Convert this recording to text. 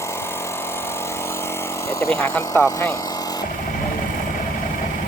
เดี๋ยวจะไปหาคำตอบให้